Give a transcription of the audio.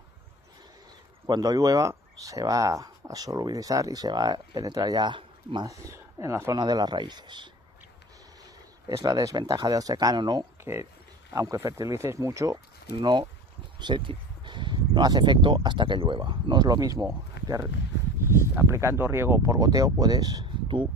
Cuando llueva se va a solubilizar y se va a penetrar ya más en la zona de las raíces. Es la desventaja del secano, ¿no? Que aunque fertilices mucho, no hace efecto hasta que llueva. No es lo mismo que aplicando riego por goteo puedes tú.